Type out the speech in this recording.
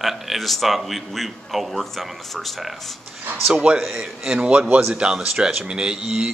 I just thought we outworked them in the first half. So what was it down the stretch? I mean,